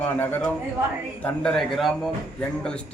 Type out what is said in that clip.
நகரம், தண்டரை கிராமம், எங்கள்.